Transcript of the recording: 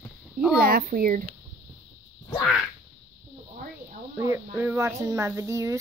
You laugh weird. You already We're watching my videos.